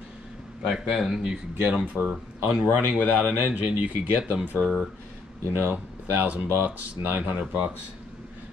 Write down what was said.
Back then, you could get them for unrunning without an engine. You could get them for, you know, $1,000, $900.